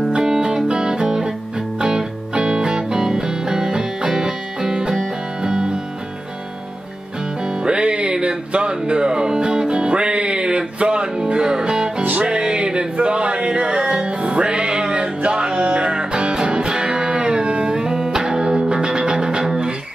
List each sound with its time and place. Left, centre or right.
0.1 s music: right
7.4 s music: right
12.0 s music: right
12.3 s music: right